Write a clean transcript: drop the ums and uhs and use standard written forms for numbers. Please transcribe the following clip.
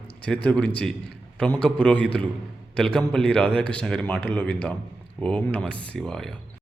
చరిత్ర గురించి ప్రముఖ పురోహితులు తెలకంపల్లి రాధాకృష్ణ గారి మాటల్లో విందాం. ఓం నమః శివాయ.